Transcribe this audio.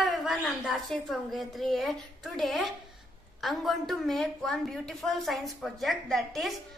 Everyone, I'm Darshik from grade 3A. Today, I'm going to make one beautiful science project, that is